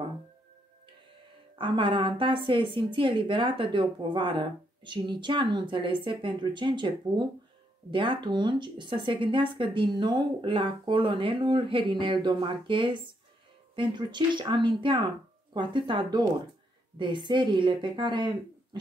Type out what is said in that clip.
Amaranta se simți eliberată de o povară și nici ea nu înțelese pentru ce începu de atunci să se gândească din nou la colonelul Gerineldo Marquez, pentru ce-și amintea cu atâta dor de seriile pe care